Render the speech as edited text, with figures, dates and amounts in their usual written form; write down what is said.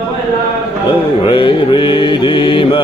The great Redeemer.